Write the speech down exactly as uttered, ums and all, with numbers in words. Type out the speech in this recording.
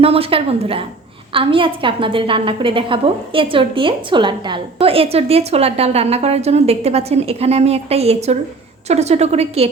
নমস্কার বন্ধুরা, আমি আজকে আপনাদের রান্না করে দেখাবো এঁচোড় দিয়ে ছোলার ডাল। তো এঁচোড় দিয়ে ছোলার ডাল রান্না করার জন্য দেখতে পাচ্ছেন এখানে আমি একটা এঁচোড় ছোট ছোট করে কেটে।